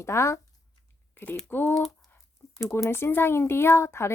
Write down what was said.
그리고 요거는 신상인데요.